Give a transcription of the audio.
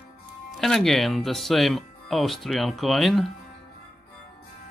And again the same Austrian coin.